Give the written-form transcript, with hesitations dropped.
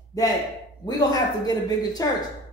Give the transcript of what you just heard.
that we're going to have to get a bigger church.